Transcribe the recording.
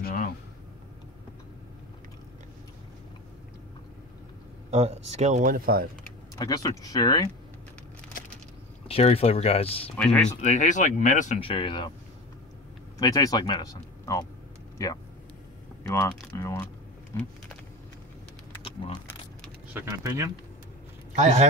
No. Scale of 1 to 5. I guess they're cherry. Cherry flavor, guys. They taste like medicine cherry, though. They taste like medicine. Oh, yeah. You want? You want? Hmm? Well, second opinion? I